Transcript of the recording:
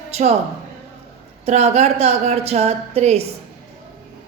6. ત્રગડ તગડ 36.